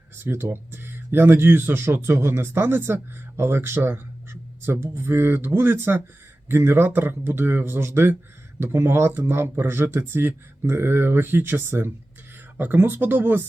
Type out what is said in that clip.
світла. Я надіюся, що цього не станеться, але якщо це відбудеться, генератор буде завжди допомагати нам пережити ці лихі часи. А кому сподобалось